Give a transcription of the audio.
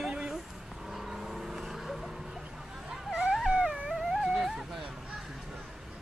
今天水上也蛮清澈。